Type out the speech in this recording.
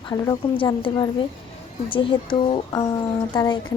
ভালো রকম জানতে পারবে, যেহেতু তারা এখানে।